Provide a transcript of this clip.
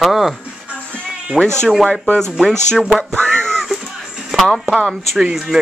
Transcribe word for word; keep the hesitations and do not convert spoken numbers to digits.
Uh. Windshield wipers, windshield wipers. Pom pom trees, nigga.